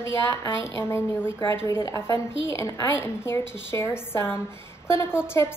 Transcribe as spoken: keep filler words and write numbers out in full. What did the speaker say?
I am a newly graduated F N P, and I am here to share some clinical tips.